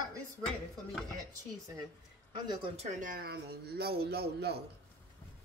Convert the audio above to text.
It's ready for me to add cheese in. I'm just going to turn that on low, low, low.